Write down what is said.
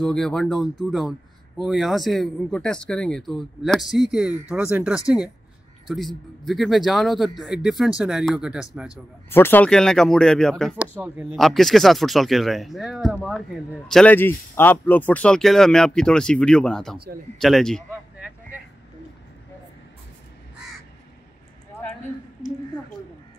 हो गया, 1 down 2 down, वो यहाँ से उनको टेस्ट करेंगे। तो let's see के थोड़ा सा इंटरेस्टिंग है, थोड़ी सी विकेट में जान हो तो एक डिफरेंट सिनेरियो का टेस्ट मैच होगा। फुटसॉल खेलने का मूड है अभी आपका? फुटसॉल खेलने। आप किसके साथ फुटसॉल खेल रहे हैं? मैं और अमार खेल रहे हैं। चले जी, आप लोग फुटसॉल खेले, मैं आपकी थोड़ी सी वीडियो बनाता हूँ। चले जी।